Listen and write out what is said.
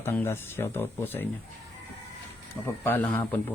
Batangas, shoutout po sa inyo. Mapagpalang hapon po.